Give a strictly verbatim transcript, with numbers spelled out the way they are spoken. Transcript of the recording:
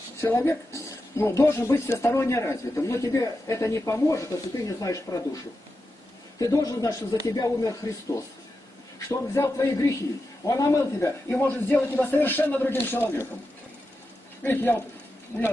Человек, ну, должен быть всесторонне развитым, но тебе это не поможет, если ты не знаешь про душу. Ты должен знать, что за тебя умер Христос, что Он взял твои грехи, Он омыл тебя и может сделать тебя совершенно другим человеком. Видите, я вот, у меня